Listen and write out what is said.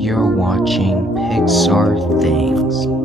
You're watching Pixar Things.